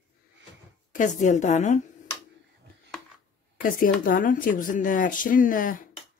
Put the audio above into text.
كاس ديال دانون، كاس ديال دانون تيوزن 20.